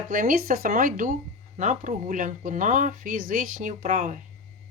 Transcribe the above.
Тепле місце, сама йду на прогулянку, на фізичні вправи.